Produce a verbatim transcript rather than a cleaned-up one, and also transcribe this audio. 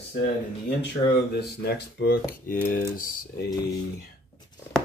Said in the intro, this next book is a